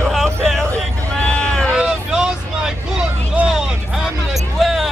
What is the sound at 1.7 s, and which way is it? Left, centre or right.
Vehicle, centre.